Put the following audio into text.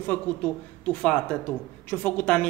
Făcut tu, fată, tu? Ce-a făcut.